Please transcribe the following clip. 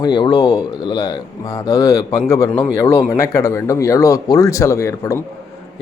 எவ்வளோ இதில் அதாவது பங்கு பெறணும், எவ்வளோ மெனக்கெட வேண்டும், எவ்வளோ பொருள் செலவு ஏற்படும்.